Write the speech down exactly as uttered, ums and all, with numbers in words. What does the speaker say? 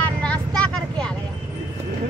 नाश्ता करके आ गया।